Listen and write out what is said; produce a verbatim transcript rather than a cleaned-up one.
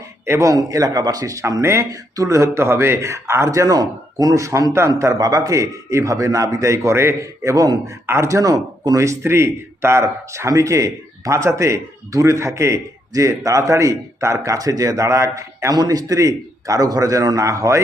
এবং এলাকাবাসীর সামনে তুলে ধরতে হবে। আর যেন কোনো সন্তান তার বাবাকে এইভাবে না বিদায় করে এবং আর যেন কোনো স্ত্রী তার স্বামীকে বাঁচাতে দূরে থাকে, যে তাড়াতাড়ি তার কাছে যে দাঁড়াক, এমন স্ত্রী কারো ঘরে যেন না হয়।